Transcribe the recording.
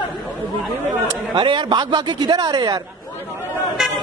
अरे यार, भाग भाग के किधर आ रहे यार?